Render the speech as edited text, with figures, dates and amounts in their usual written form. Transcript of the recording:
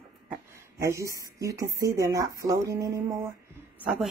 As you can see, they're not floating anymore. So I go